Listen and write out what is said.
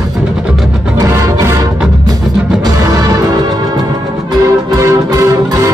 (no speech)